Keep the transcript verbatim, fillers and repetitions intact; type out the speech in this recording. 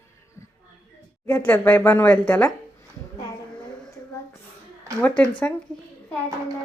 घेतल्यात बाई बनवायला त्याला. मोठ्याने सांग की.